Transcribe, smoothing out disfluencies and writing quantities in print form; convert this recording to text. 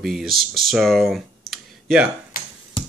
So, yeah.